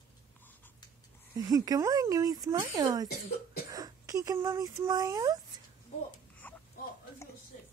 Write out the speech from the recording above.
Come on, give me smiles. Can you give mommy smiles? Oh, I feel sick.